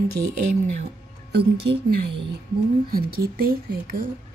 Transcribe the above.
Anh chị em nào ưng chiếc này muốn hình chi tiết thì cứ.